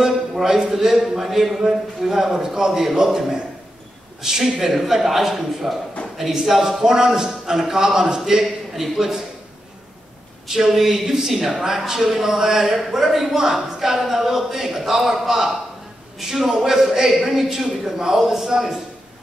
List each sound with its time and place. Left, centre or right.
0.0 s a man's voice: centre
10.5 s a man's voice: centre